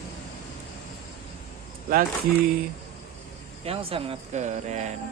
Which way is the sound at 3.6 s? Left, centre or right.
Right.